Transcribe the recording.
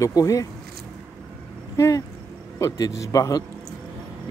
Ocorrer. É, pode ter desbarranco.